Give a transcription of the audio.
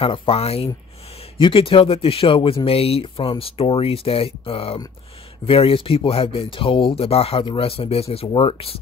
Kind of fine. You could tell that the show was made from stories that various people have been told about how the wrestling business works.